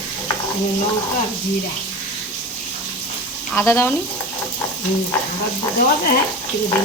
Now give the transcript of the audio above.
লঙ্কা আর জিরা। আদা দাওনি? আদা দেওয়া যায়, কিন্তু।